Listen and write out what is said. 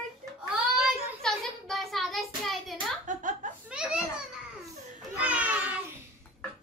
और सबसे सादा इसके आए थे ना।